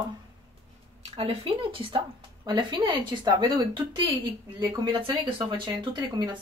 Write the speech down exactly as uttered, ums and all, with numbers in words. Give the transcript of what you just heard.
Alla fine ci sta. Alla fine ci sta. Vedo che tutte le combinazioni che sto facendo, tutte le combinazioni.